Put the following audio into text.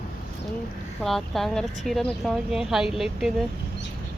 വ്ളാത്താങ്കര ചീര നിൽക്കണ നോക്കിയാൽ ഹൈലൈറ്റ് ചെയ്ത്.